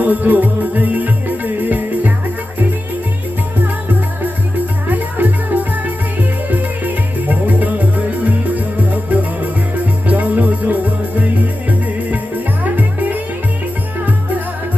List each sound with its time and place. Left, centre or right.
0.0 s music: right
4.9 s music: right
12.7 s music: right